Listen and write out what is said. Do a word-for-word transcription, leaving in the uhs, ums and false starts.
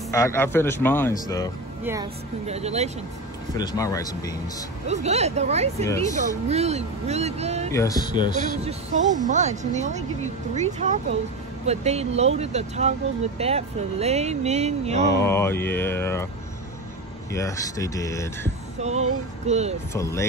I, I finished mine though. Yes, congratulations. I finished my rice and beans. It was good. The rice and Yes. beans are really, really good. Yes, yes. But it was just so much, and they only give you three tacos, but they loaded the tacos with that filet mignon. Oh, yeah. Yes, they did. So good. Filet.